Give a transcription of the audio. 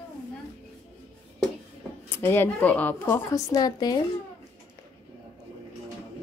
Ayan po, oh, focus natin.